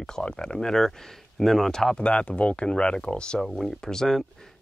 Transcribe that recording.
Clog that emitter. And then on top of that, the Vulcan reticle. So when you present,